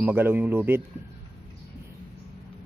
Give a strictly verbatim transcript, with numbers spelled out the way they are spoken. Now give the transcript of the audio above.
Magalaw yung lubid.